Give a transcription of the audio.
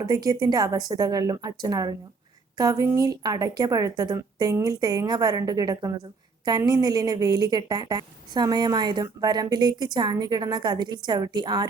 വാർദ്ധക്യത്തിന്റെ അവശതകളും അച്ഛനറിഞ്ഞു. കവുങ്ങിൽ അടയ്ക്ക പഴുത്തതും തെങ്ങിൽ തേങ്ങ വരണ്ടു കിടക്കുന്നതും കന്നിനെല്ലിന് വേലികെട്ടാൻ സമയമായതും വരമ്പിലേക്ക് ചാഞ്ഞുകിടന്ന കതിരിൽ ചവിട്ടി.